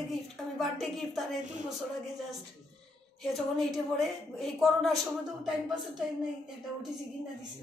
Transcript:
Gift, আমি birthday gift তার 2 বছর আগে জাস্ট, হে যখন এইটে পড়ে, এই করোনার সময় তো টাইম পাসের টাইম নেই, একটা ওটিজি কিনা দিছি।